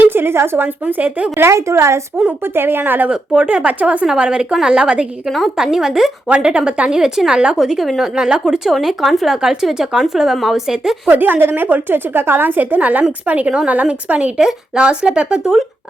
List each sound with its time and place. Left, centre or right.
0.0 s a woman's voice: right
1.4 s a woman's voice: right
2.4 s a woman's voice: right
3.1 s speech: right
4.0 s speech: centre
6.2 s a woman's voice: centre
11.1 s a woman's voice: right
14.3 s speech: centre